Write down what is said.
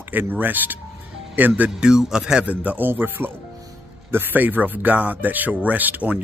And rest in the dew of heaven, the overflow, the favor of God that shall rest on